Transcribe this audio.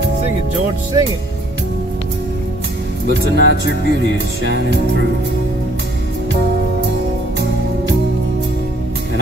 Sing it, George, sing it. But tonight your beauty is shining through. And